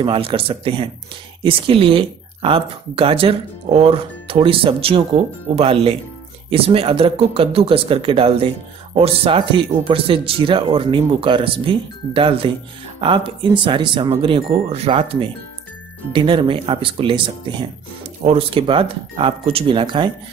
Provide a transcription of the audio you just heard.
इस्तेमाल कर सकते हैं। इसके लिए आप गाजर और थोड़ी सब्जियों को उबाल लें, इसमें अदरक को कद्दूकस करके डाल दें और साथ ही ऊपर से जीरा और नींबू का रस भी डाल दें। आप इन सारी सामग्रियों को रात में डिनर में आप इसको ले सकते हैं और उसके बाद आप कुछ भी ना खाएं।